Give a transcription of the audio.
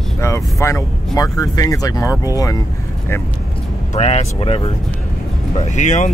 final marker thing. It's like marble and brass or whatever. But he owned